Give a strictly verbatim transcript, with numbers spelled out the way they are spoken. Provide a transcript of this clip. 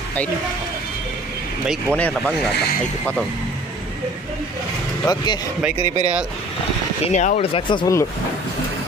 ಐಟ್ bike ಓನೇ ಬಂಗ ಆತ hike ಪತೊಂದು. ಓಕೆ, ಬೈಕ್ ರಿಪೇರಿ ಇನ್ನು ಯಾವಡು ಸಕ್ಸಸ್ಫುಲ್ಲು.